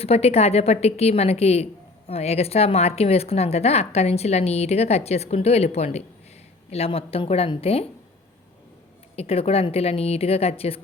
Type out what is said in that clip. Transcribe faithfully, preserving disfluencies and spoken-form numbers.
పట్టి కాజా పట్టికి మనకి extra marking వేసుకున్నాం కదా, అక్కడ నుంచి ఇలా నీట్గా కట్ చేసుకుంటూ వెళ్ళిపోండి. ఇలా మొత్తం కూడా అంతే, ఇక్కడ కూడా అంతే, ఇలా నీట్గా కట్ చేసుకుంటూ.